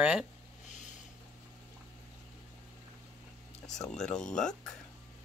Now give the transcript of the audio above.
It's a little look.